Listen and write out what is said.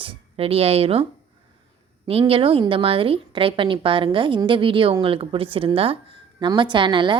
Ready ஆயிரும். நீங்களும் இந்த மாதிரி ட்ரை பண்ணி பாருங்கள். இந்த வீடியோ உங்களுக்கு பிடிச்சிருந்தா நம்ம சேனலை